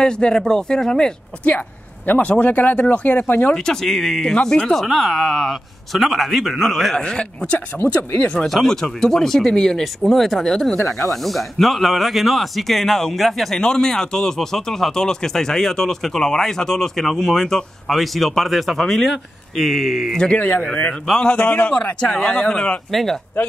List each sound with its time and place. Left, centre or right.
0.0 s a man's voice: centre; by 3.5 s left
3.5 s speech: centre
4.7 s speech: centre
7.0 s speech: centre
8.5 s speech: centre
10.8 s speech: left
11.1 s speech: centre
13.6 s speech: centre
20.1 s speech: centre
20.3 s speech: left
20.6 s a man's voice: left
22.8 s speech: centre